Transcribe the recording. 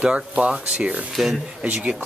Dark box here. Then as you get